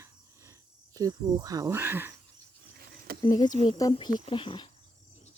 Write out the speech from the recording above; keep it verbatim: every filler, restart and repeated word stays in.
คือภูเขา อันนี้ก็จะมีต้นพริกนะคะ